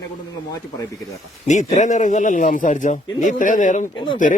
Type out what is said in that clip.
കൊണ്ട് നിങ്ങൾ മാറ്റി പറയിപ്പിക്കരുത് കേട്ടോ. നീ ഇത്രയും നേരം ഇതല്ലല്ലോ സംസാരിച്ച. നീ ഇത്രയും നേരം തെറി.